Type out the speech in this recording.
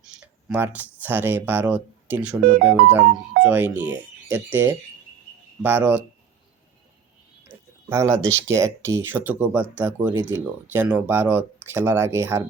মাঠ ছাড়ে ভারত 3-0 ব্যবধান জয় নিয়ে। এতে ভারত বাংলাদেশকে একটি সতর্কবার্তা করে দিল যেন ভারত খেলার আগে হারবে।